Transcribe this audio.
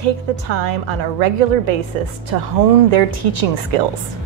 Take the time on a regular basis to hone their teaching skills.